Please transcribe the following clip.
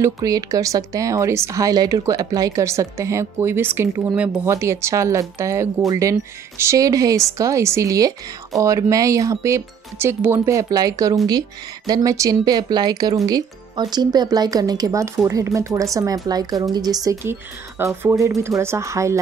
Look create कर सकते हैं और इस हाइलाइटर को अप्लाई कर सकते हैं। कोई भी स्किन टोन में बहुत ही अच्छा लगता है, गोल्डन शेड है इसका इसीलिए। और मैं यहाँ पे चीक बोन पे अप्लाई करूँगी, then मैं चिन पे अप्लाई करूँगी और चिन पे अप्लाई करने के बाद फोरहेड में थोड़ा सा मैं अप्लाई करूँगी, जिससे कि फोरहेड भी थोड़ा सा।